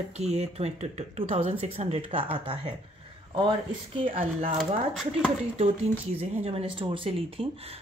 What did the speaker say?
कि ये 2600 का आता है। और इसके अलावा छोटी छोटी 2-3 चीज़ें हैं जो मैंने स्टोर से ली थी।